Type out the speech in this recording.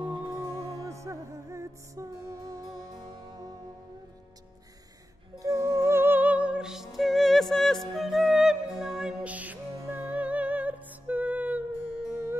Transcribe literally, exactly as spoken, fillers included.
Rose zart. Durch dieses Blümlein Schmerzen.